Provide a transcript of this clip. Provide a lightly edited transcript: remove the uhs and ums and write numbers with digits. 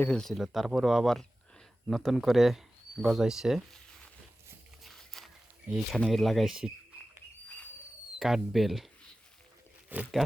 ফেলছিল, তারপরও আবার নতুন করে গজাইছে। এইখানে লাগাইছি কাঠবেল।